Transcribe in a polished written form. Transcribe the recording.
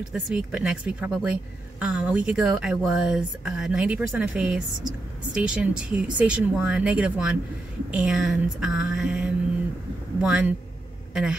This week, but next week probably. A week ago, I was 90% effaced, station 2, station 1, -1, and I'm 1.5.